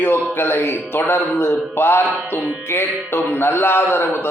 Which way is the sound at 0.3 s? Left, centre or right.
Left.